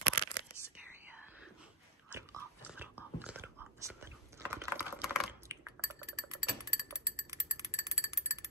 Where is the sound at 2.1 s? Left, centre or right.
Centre.